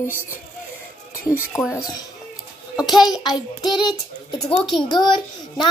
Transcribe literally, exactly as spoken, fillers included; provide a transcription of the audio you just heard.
Two squares. Okay, I did it. It's looking good. Now.